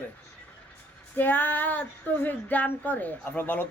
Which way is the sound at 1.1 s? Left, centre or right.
Left.